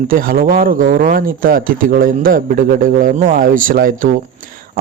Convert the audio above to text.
ಹಲವಾರು ಗೌರವಾನ್ವಿತ ಅತಿಥಿಗಳಿಂದ ಬಿಡುಗಡೆಗಳನ್ನು ಆಯೋಜಿಸಲಾಯಿತು.